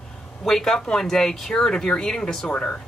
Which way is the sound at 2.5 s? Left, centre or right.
Left.